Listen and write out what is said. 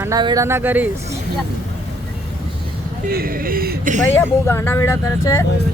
ગાંડા વેડા ના કરીશ ભાઈ, આ બહુ ગાંડા વેડા કરે છે.